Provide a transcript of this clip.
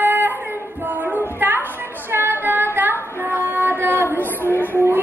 Polu ptaszek siada, da, da, da, wysłuchuje.